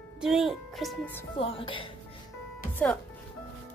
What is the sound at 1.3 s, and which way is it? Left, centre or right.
Speech, centre.